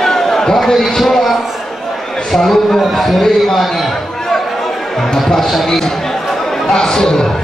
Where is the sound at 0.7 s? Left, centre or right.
Centre.